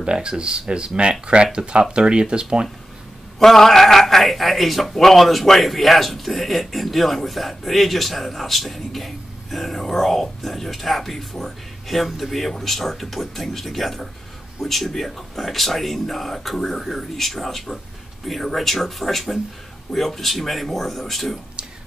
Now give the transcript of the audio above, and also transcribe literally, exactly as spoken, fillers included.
Quarterbacks. Has, has Matt cracked the top thirty at this point? Well, I, I, I, he's well on his way if he hasn't in, in dealing with that. But he just had an outstanding game, and we're all just happy for him to be able to start to put things together, which should be an exciting uh, career here at East Stroudsburg. Being a redshirt freshman, we hope to see many more of those too.